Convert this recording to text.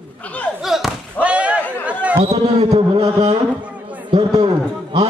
Atoni mitu block out. Dorto.